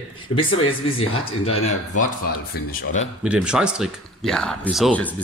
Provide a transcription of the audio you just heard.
Du bist aber jetzt ein bisschen hart in deiner Wortwahl, finde ich, oder? Mit dem Scheißdreck? Ja. Wieso?